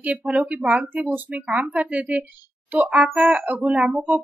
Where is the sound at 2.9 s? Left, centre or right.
Centre.